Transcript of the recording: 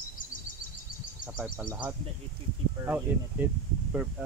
Sakay pa lahat. Hindi, 850 per Oh, unit. 8 per.